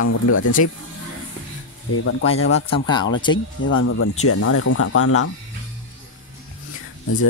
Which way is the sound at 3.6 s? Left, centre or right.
Left.